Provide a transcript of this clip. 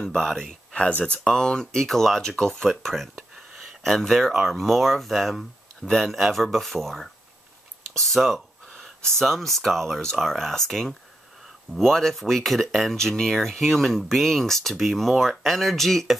Body has its own ecological footprint, and there are more of them than ever before. So, some scholars are asking, what if we could engineer human beings to be more energy